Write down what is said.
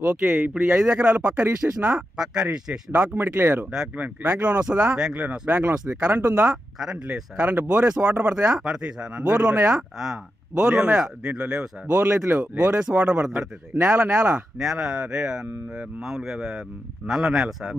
Okay, ఇప్పుడు ఈ 5 ఎకరాలు పక్క రిజిస్ట్రేషనా? పక్కా registration. Document clear. Document. Bank loan వస్తుందా? Bank loan వస్తుంది. బ్యాంక్ లోన్ వస్తుంది. కరెంట్ ఉందా? కరెంట్ లేదు సార్. కరెంట్ బోరేసి వాటర్ పడతాయా? పడతాయి సార్. బోర్లు ఉన్నాయా? బోర్లు ఉన్నాయా? దీంట్లో లేవు సార్. బోర్లు అయితే లేవు. బోరేసి వాటర్ పడుతుంది. పడుతుంది. నేల నేల నేల మామూలుగా నల్ల నేల సార్.